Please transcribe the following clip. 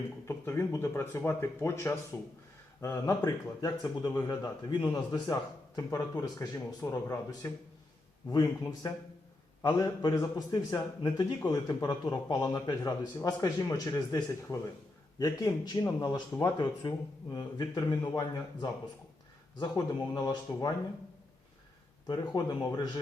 Тобто він буде працювати по часу. Наприклад, як це буде виглядати? Він у нас досяг температури, скажімо, 40 градусів, вимкнувся, але перезапустився не тоді, коли температура впала на 5 градусів, а, скажімо, через 10 хвилин. Яким чином налаштувати оцю відтермінування запуску? Заходимо в налаштування, переходимо в режим.